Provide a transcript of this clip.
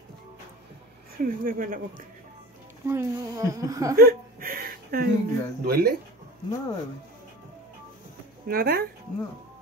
Se me fue la boca. Ay, no, mamá. Ay, no. Gracias. ¿Duele? Nada, güey. ¿Nada? No.